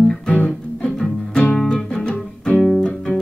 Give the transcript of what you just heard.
(no speech)